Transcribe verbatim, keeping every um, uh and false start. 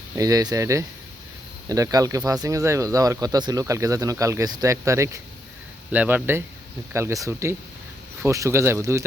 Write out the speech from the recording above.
এই যে এই সাইডে এটা কালকে ফাঁসিংয়ে যাই যাওয়ার কথা ছিল, কালকে যেতে না, কালকে তো এক তারিখ লেবার ডে, কালকে ছুটি, পরশুকে যাইব দুই।